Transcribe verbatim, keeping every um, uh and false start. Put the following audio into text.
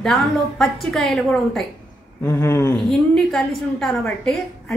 దానిలో పచ్చికాయలు కూడా ఉంటాయి. ఇన్ని కలిసి ఉంటాను బట్టి.